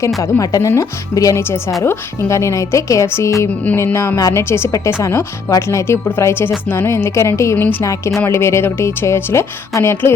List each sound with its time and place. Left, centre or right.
0.2 s speech: left
1.4 s speech: left
7.5 s speech: left